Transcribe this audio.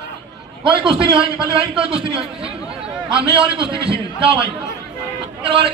कोई कुश्ती नहीं होगी बल्ले भाई, कोई कुश्ती नहीं होगी। हाँ नहीं हो रही कुश्ती किसी की, जाओ भाई।